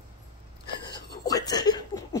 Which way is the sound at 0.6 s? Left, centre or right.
Centre.